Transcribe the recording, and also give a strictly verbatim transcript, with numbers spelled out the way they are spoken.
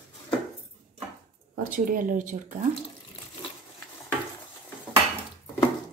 കുറച്ചുകൂടി വെള്ളം ഒഴിച്ച് കൊടുക്കാം.